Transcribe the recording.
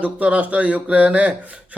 যুক্তরাষ্ট্র ইউক্রেনে।